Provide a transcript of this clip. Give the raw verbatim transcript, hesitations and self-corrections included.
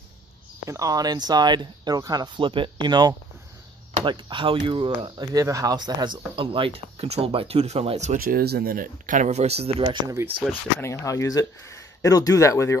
and on inside, it'll kind of flip it, you know, like how you, uh, like if you have a house that has a light controlled by two different light switches, and then it kind of reverses the direction of each switch depending on how you use it. It'll do that with your